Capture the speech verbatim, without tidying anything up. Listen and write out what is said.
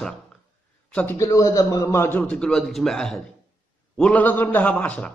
بصح تقلعوا هذا ماجر وتقلعوا هذه الجماعة هذه، والله لا ضربناها بعشرة.